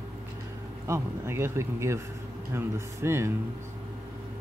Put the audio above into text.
Oh, I guess we can give him the fins.